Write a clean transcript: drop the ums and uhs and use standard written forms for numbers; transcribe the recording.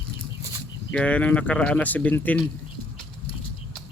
Gaya ng nakaraan na 17.